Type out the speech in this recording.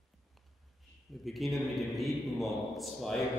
Wir beginnen mit dem Lied Nummer 2.